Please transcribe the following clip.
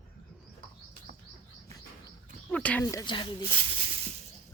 উঠানটা ঝাড়ু দিই।